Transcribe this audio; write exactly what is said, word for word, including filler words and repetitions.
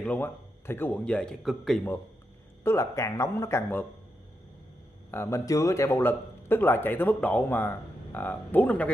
Luôn á, thì cái quận về chạy cực kỳ mượt, tức là càng nóng nó càng mượt. À, mình chưa có chạy bạo lực, tức là chạy tới mức độ mà à, bốn năm trăm.